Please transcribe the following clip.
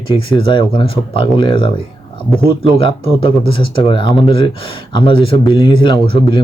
Taxi যায়, ওখানে সব পাগল হয়ে যাবে। বহুত লোক আত্মহত্যা করতে চেষ্টা করে। আমরা যেসব বিল্ডিংয়ে ছিলাম ওইসব বিল্ডিং।